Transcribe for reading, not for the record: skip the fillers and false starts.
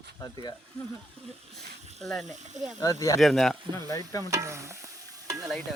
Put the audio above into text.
பார்த்துக்க. இருந்தேன். லைட்டாக மட்டும். இன்னும் லைட்டாக.